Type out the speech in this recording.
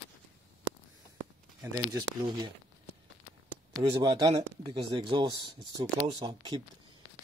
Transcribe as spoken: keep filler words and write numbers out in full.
And then just blow here. The reason why I done it, because the exhaust is too close, so I'll keep.